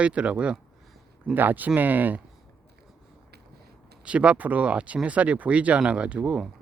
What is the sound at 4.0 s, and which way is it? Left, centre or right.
Speech, centre.